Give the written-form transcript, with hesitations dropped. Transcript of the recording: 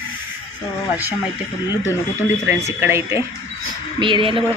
So వర్షం అయితే full దునుకుతుంది friends ఇక్కడైతే. మీ ఏరియాలో కూడా.